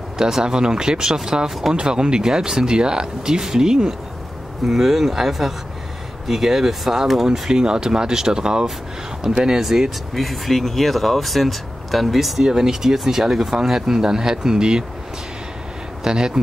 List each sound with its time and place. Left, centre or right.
0.2 s speech: centre
12.4 s speech: centre
16.0 s speech: centre